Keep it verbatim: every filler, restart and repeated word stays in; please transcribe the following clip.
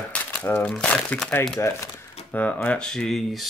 um, F T K deck that I actually